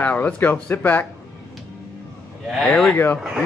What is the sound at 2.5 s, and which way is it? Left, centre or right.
Speech, centre.